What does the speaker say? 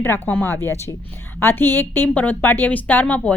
રાખવામાં આવ્યા છે. આથી એક ટીમ પર્વત પાટિયા વિસ્તારમાં પહોંચી.